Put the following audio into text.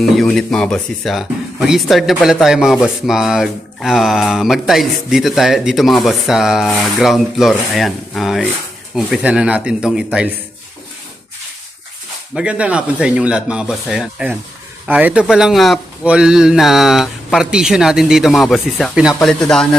Unit, mga boss, is mag-start na pala tayo, mga boss, mag-tiles dito tayo dito, mga boss, sa ground floor. Ayan. Umpisa na natin tong i-tiles. Maganda nga po sa inyong lahat, mga boss. Ayan. Ayan. Ito pa lang wall na partition natin dito, mga boss, is pinapalitadaan na.